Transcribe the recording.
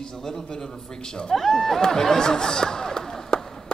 A little bit of a freak show because it's.